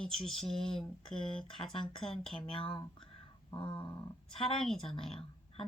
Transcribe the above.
주신 그 가장 큰 계명, 사랑이잖아요.